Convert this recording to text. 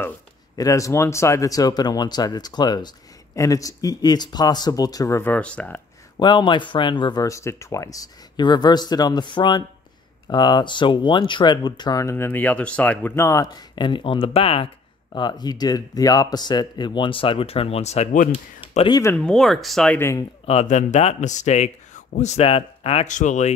It has one side that's open and one side that's closed. And it's possible to reverse that. Well, my friend reversed it twice. He reversed it on the front, so one tread would turn and then the other side would not. And on the back, he did the opposite. One side would turn, one side wouldn't. But even more exciting than that mistake was that actually